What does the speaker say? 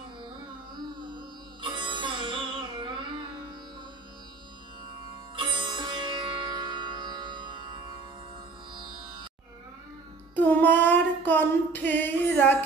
তোমার কণ্ঠে।